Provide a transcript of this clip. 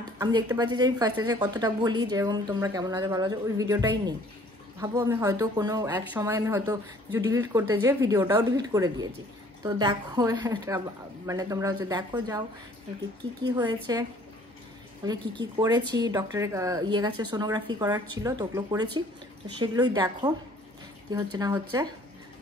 আমি দেখতে পাচ্ছি যে আমি ফার্স্টে যে কতটা বলি, যেরকম তোমরা কেমন আছো ভালো আছো, ওই ভিডিওটাই নেই। ভাবো আমি হয়তো কোনো এক সময় আমি হয়তো কিছু ডিলিট করতে যেয়ে ভিডিওটাও ডিলিট করে দিয়েছি। তো দেখো এটা মানে তোমরা হচ্ছে দেখো যাও কি কি হয়েছে, কি কি করেছি। ডক্টরের ইয়ে কাছে সোনোগ্রাফি করার ছিল, তো ওগুলো করেছি, তো সেগুলোই দেখো কি হচ্ছে না হচ্ছে।